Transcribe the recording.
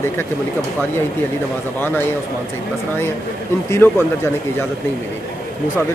देखा कि मलिका बुखारी आई थी, अली नवाज़ अवान आए हैं, उस्मान सईद बसरा आए हैं, इन तीनों को अंदर जाने की इजाज़त नहीं मिली। मूसा।